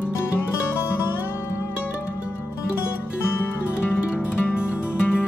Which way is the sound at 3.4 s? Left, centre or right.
Left.